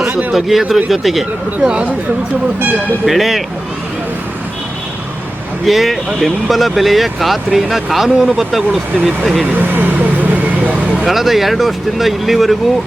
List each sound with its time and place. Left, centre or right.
0.3 s speech: centre
1.6 s speech: right
3.1 s speech: centre
5.6 s speech: centre
9.6 s speech: right
11.0 s speech: centre